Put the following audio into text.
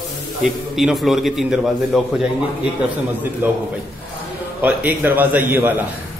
एक तीनों फ्लोर के तीन दरवाजे लॉक हो जाएंगे, एक तरफ से मस्जिद लॉक हो गई और एक दरवाज़ा ये वाला।